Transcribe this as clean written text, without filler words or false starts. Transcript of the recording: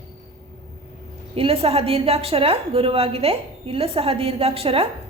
ಇಲ್ಲೂ ಸಹ ದೀರ್ಘಾಕ್ಷರ ಗುರುವಾಗಿದೆ, ಇಲ್ಲೂ ಸಹ ದೀರ್ಘಾಕ್ಷರ.